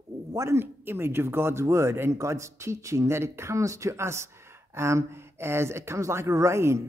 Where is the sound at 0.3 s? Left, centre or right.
Right.